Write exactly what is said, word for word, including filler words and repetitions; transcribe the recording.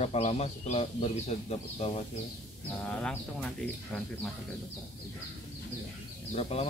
Berapa lama setelah baru bisa dapat tahu hasilnya? Uh, langsung nanti konfirmasi ke dokter. Berapa lama?